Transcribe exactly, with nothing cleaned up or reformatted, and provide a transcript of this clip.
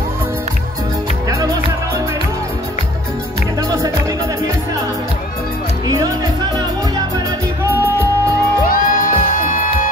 Ya lo goza todo el Perú. Estamos el domingo de fiesta. ¿Y dónde está la bulla para Nicole?